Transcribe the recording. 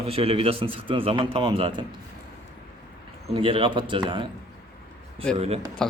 Şöyle vidasını sıktığın zaman tamam zaten. Bunu geri kapatacağız yani. Şöyle.